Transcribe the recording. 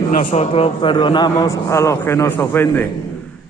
Nosotros perdonamos a los que nos ofenden.